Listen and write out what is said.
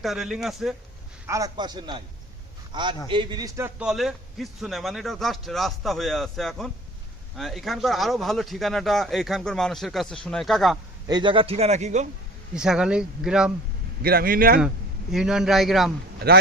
একটা রেলিং আছে, আর এক পাশে নাই। আর এই ব্রিজটার তলে কিচ্ছু নাই, মানে এটা জাস্ট রাস্তা হয়ে আছে এখন। এখানকার আরো ভালো ঠিকানাটা এখানকার মানুষের কাছে শোনায়। কাকা, এই জায়গার ঠিকানা কি গো? ইসাখালী গ্রাম। গ্রাম, ইউনিয়ন? ইউনিয়ন রায়গ্রাম।